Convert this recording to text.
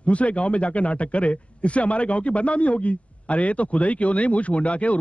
दूसरे गांव में जाकर नाटक करे, इससे हमारे गांव की बदनामी होगी। अरे तो खुद ही क्यों नहीं मूछ मुंडा के।